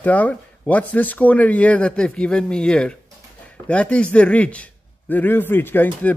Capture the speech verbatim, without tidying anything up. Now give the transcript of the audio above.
Tower. What's this corner here that they've given me here? That is the ridge, the roof ridge going to the